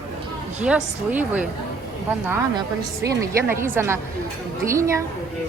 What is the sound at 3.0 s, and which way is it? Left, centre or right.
Speech, centre.